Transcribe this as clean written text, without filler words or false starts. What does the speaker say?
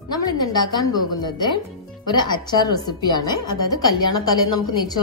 നമ്മൾ ഇന്ന് ഉണ്ടാക്കാൻ പോകുന്നത് ഒരു അച്ചാർ റെസിപ്പിയാണ്. അതായത് കല്യാണത്തലേന്ന് നമുക്ക് നെയ്ച്ചോറ്.